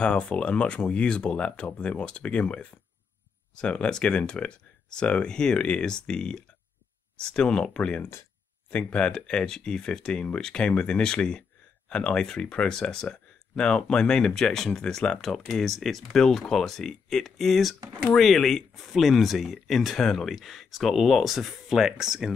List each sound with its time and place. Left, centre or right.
0.0 s speech: left; by 22.3 s centre